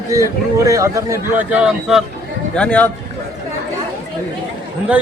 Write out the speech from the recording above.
ते गुरुवरे आदरणीय BY Chavan sir यांनी आज हुंदाई.